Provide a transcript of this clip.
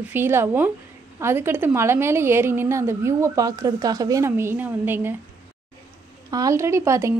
Feel ஆகும். அதுக்கடுத்து மலை மேலே ஏறி நின்று அந்த வியூவை பார்க்குறதுக்காகவே நான் மெயினாக வந்தேங்க. ஆல்ரெடி பார்த்தீங்கன்னா.